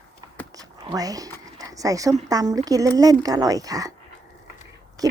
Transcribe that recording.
เก็บไว้ ใส่ส้มตำหรือกินเล่นๆก็อร่อยค่ะ